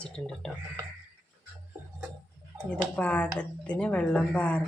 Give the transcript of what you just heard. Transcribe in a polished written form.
വെച്ചിട്ടുണ്ട് കേട്ടോ. ഇത് പാകത്തിന് വെള്ളം.